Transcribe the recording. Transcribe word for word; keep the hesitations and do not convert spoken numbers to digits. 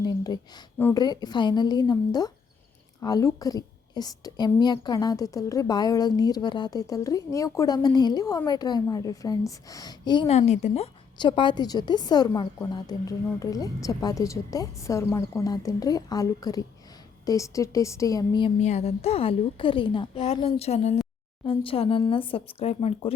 ರೀ. ನೋಡಿರಿ, ಫೈನಲಿ ನಮ್ದು ಆಲೂ ಕರಿ ಎಷ್ಟು ಯಮ್ಮಿಯಾಗಿ ಕಾಣತೈತಲ್ರಿ, ಬಾಯೊಳಗೆ ನೀರು ಬರತೈತಲ್ರಿ. ನೀವು ಕೂಡ ಮನೆಯಲ್ಲಿ ಒಮ್ಮೆ ಟ್ರೈ ಮಾಡಿರಿ ಫ್ರೆಂಡ್ಸ್. ಈಗ ನಾನು ಇದನ್ನು ಚಪಾತಿ ಜೊತೆ ಸರ್ವ್ ಮಾಡ್ಕೊಳತ್ತೀನಿ ರೀ. ನೋಡ್ರಿ, ಇಲ್ಲಿ ಚಪಾತಿ ಜೊತೆ ಸರ್ವ್ ಮಾಡ್ಕೊಳತ್ತೀನಿ ರೀ ಆಲೂ ಕರಿ. Tasty tasty yummy yummy ಆದಂಥ ಆಲೂ ಕರಿನ. ಯಾರು ನನ್ನ ಚಾನಲ್ ನನ್ನ ಚಾನಲ್ನ ಸಬ್ಸ್ಕ್ರೈಬ್ ಮಾಡ್ಕೊರಿ.